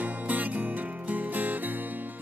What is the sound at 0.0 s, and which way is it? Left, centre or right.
Music, right.